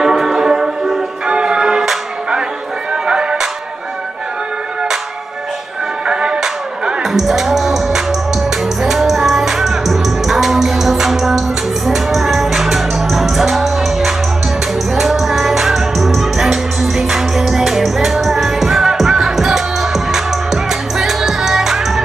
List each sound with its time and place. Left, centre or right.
0.0 s music: centre
6.0 s music: centre